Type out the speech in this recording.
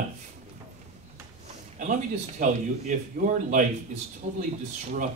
And let me just tell you, if your life is totally disrupted,